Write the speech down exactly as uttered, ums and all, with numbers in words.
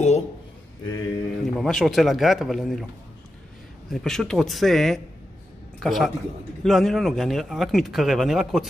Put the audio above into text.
אני ממש רוצה לגעת, אבל אני לא. אני פשוט רוצה ככה. לא, אל תיגע, אל תיגע. לא, אני לא נוגע, אני רק מתקרב, אני רק רוצה.